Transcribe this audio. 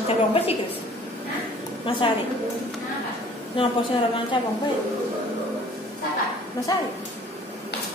Cabang apa sih, Chris? Mas Ari. Nah, posnya orang cabang baik. Siapa? Mas Ari.